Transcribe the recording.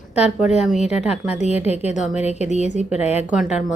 তারপরে আমি এটা ঢাকনা দিয়ে ঢেকে দমে রেখে দিয়েছি প্রায় 1 ঘন্টার মতো।